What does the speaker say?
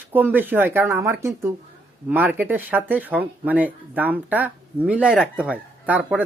কম বেশি হয়, কারণ আমার কিন্তু মার্কেটের সাথে মানে দামটা মিলাই রাখতে হয়, তারপরে।